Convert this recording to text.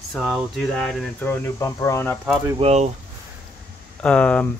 So I'll do that and then throw a new bumper on. I probably will.